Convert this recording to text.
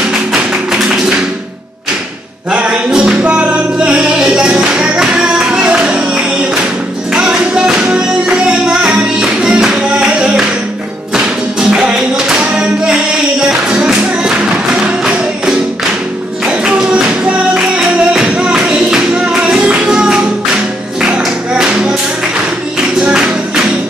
Ay, no paran de llamar, ay, de marinera. Ay, no paran de llamar, ay, por la calle de la isla, a campanita.